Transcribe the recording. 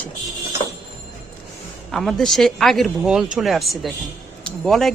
আমাদের সেই আগের বল চলে আসছে, দেখেন বল।